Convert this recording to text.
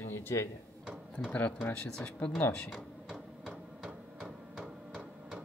Nie dzieje. Temperatura się coś podnosi.